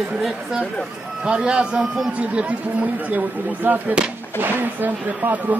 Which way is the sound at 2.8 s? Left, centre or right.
Right.